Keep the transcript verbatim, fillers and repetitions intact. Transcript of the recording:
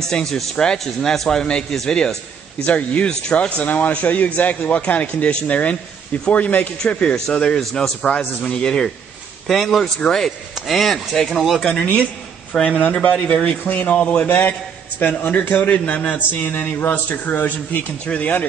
Stings or scratches, and that's why we make these videos. These are used trucks, and I want to show you exactly what kind of condition they're in before you make your trip here, so there is no surprises when you get here. Paint looks great, and taking a look underneath, frame and underbody very clean all the way back. It's been undercoated, and I'm not seeing any rust or corrosion peeking through the under.